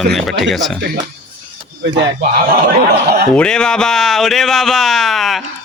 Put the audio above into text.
এবার ঠিক আছে। ওরে বাবা, ওরে বাবা।